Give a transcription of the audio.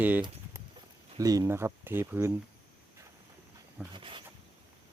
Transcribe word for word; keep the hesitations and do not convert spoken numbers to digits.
ลีนนะครับ เทพื้น นะครับ